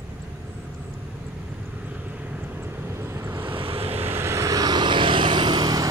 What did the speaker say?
(no speech)